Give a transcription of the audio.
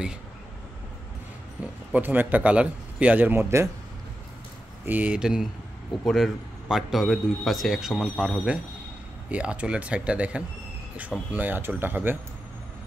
প্রথম একটা কালার পেঁয়াজের মধ্যে, এটা উপরের পাড়টা হবে দুই পাশে এক সমান পাড় হবে। এই আঁচলের সাইডটা দেখেন, সম্পূর্ণ এই আঁচলটা হবে।